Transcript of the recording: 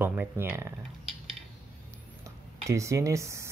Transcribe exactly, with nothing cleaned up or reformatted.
Grommetnya. Di sini.